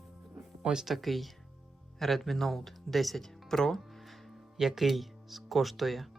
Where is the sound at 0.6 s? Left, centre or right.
Right.